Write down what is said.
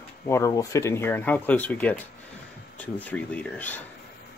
Water will fit in here and how close we get to 3 liters.